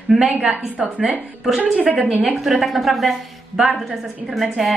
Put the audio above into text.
Mega istotny. Poruszymy dzisiaj zagadnienie, które tak naprawdę bardzo często jest w internecie.